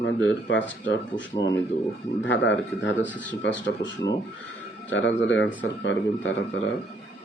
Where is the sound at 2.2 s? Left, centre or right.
Left.